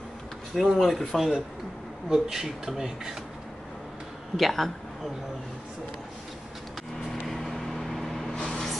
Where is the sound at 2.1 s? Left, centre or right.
Centre.